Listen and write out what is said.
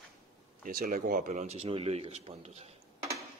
Ja selle koha peal on siis 0 õigeks pandud.